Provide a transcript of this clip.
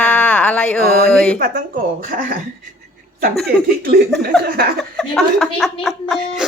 อะไรเอ่ย อ๋อนี่คือปลาตั้งโกะค่ะ สังเกตที่กลึงนะคะ มีรสพริกนิดนึง